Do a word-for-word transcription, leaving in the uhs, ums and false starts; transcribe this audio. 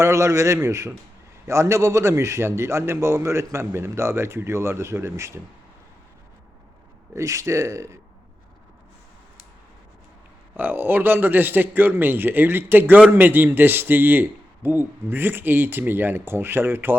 Kararlar veremiyorsun. Ya anne baba da müzisyen değil. Annem babam öğretmen benim. Daha belki videolarda söylemiştim. E işte oradan da destek görmeyince, evlilikte görmediğim desteği bu müzik eğitimi, yani konservatuar.